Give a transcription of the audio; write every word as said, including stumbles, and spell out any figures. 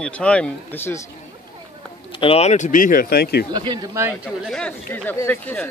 Your time. This is an honor to be here. Thank you. Look into mine too. Listen, she's a fiction.